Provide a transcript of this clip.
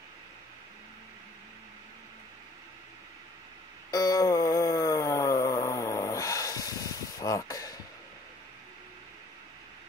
Fuck.